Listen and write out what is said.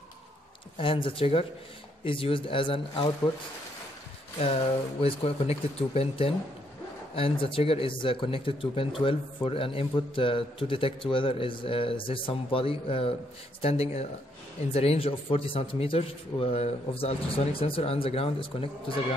And the trigger is used as an output with connected to pin 10, and the trigger is connected to pin 12 for an input to detect whether is there somebody standing in the range of 40 centimeters of the ultrasonic sensor, and the ground is connected to the ground.